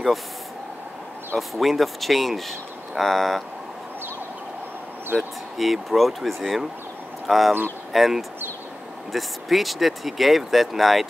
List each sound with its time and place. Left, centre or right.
1.3 s speech: centre
5.1 s speech: right
5.6 s speech: centre